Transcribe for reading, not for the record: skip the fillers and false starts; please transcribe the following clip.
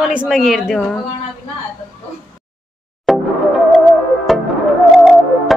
इसमें घेर दो।